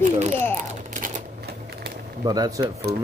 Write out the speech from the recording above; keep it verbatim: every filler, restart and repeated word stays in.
So, but that's it for me.